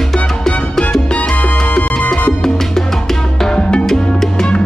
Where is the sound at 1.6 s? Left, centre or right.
Left.